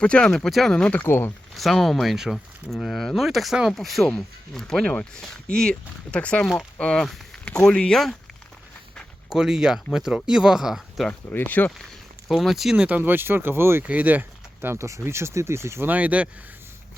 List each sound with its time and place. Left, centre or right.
0.0 s speech: centre
1.0 s speech: left
1.5 s speech: centre
9.3 s speech: centre
11.1 s speech: left
12.3 s speech: centre
12.7 s speech: centre
13.8 s speech: centre; by 15.9 s right
15.9 s speech: centre